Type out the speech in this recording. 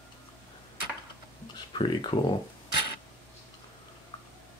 It's pretty cool.